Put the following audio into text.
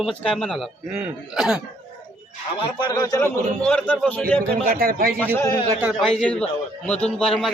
काय म्हणाला? आम्हाला पारगावच्याला मुरुमवर तर बसू द्या. इकडून गटार पाहिजे, इकडून गटार पाहिजे, मधून बर्मा.